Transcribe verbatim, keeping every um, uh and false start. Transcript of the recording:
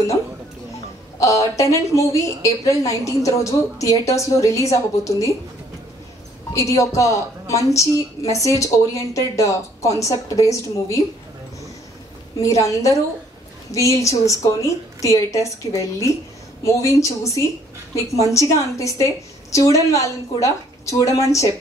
Tenant movie April nineteenth రోజు థియేటర్స్లో release అవ్వబోతుంది. ఇది ఒక మంచి message oriented concept based movie. మీరందరూ వీలు చూసుకొని థియేటర్స్కి వెళ్ళి మూవీని చూసి మీకు మంచిగా అనిపిస్తే చూడని వాళ్ళని కూడా చూడమని చెప్పి.